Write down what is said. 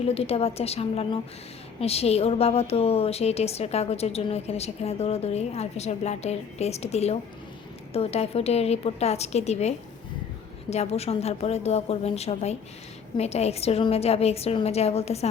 দুইটা বাচ্চা সামলানো, সেই ওর বাবা তো সেই টেস্টের কাগজের জন্য এখানে সেখানে দৌড়াদৌড়ি। আলফেসার ব্লাডের টেস্ট দিল, তো টাইফয়েডের রিপোর্টটা আজকে দিবে। যাব সন্ধ্যার পরে, দোয়া করবেন সবাই। মেয়েটা এক্সরে রুমে যাবে, এক্সরে রুমে যায় বলতেছে।